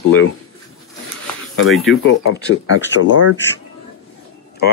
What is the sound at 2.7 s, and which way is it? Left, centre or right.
Speech, left.